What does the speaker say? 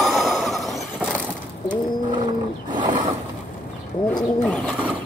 Oh. Oh.